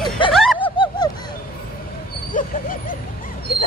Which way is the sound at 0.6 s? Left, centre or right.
Centre.